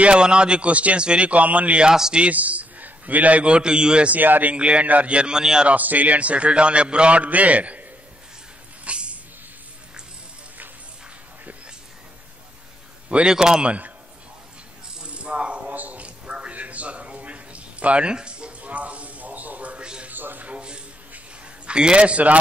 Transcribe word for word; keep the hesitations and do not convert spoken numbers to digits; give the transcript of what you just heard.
One of the questions very commonly asked is, will I go to U S A or England or Germany or Australia and settle down abroad there? Very common. Wouldn't Rahu also represent sudden movement? Pardon? Wouldn't Rahu also represent sudden movement? Yes, Rahu.